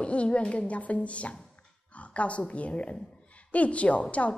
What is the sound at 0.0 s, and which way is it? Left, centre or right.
A woman's voice, left.